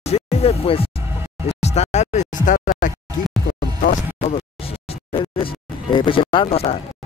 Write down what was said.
Inclusive, pues, estar aquí con todos ustedes, pues llevando hasta